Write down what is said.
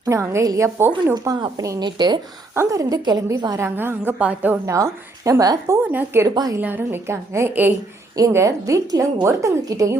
நாங்கள் இல்லையா போகணும்ப்பா அப்படின்னுட்டு அங்கேருந்து கிளம்பி வராங்க. அங்கே பார்த்தோன்னா நம்ம போனால் கிருபா எல்லாரும் நிற்காங்க. ஏய், எங்கள் வீட்டில் ஒருத்தங்க கிட்டேயும்